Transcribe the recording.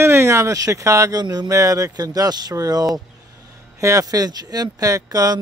Sitting on a Chicago Pneumatic Industrial half-inch impact gun.